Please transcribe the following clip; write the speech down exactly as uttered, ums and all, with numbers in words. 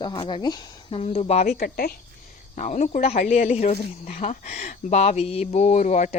So ಹಾಗಾಗಿ ನಮ್ಮದು ಬಾವಿ ಕಟ್ಟೆ. ನಾವು ಕೂಡ ಹಳ್ಳಿಯಲ್ಲಿ ಇರೋದ್ರಿಂದ ಬಾವಿ, ಬೋರ್ ವಾಟರ್.